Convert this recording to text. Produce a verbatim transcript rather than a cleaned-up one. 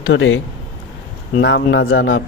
ভিতরে নাম না জানা।